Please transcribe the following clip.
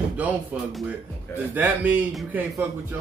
You don't fuck with. Okay. Does that mean you can't fuck with your